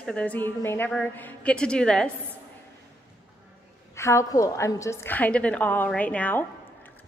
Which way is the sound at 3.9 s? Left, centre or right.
Centre.